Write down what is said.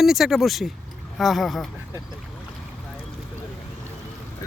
নিচে একটা বড়শি। হ্যাঁ হ্যাঁ হ্যাঁ।